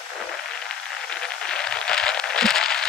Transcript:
(no speech)